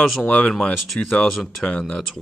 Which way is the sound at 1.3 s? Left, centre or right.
Centre.